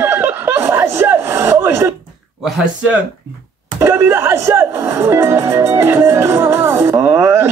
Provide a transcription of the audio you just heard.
حشاد واش وحسان. جميلة حشاد.